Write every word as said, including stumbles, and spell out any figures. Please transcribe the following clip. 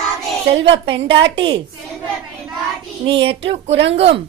செல்வ பெண்டாட்டி நீ எற்று குரங்கும்.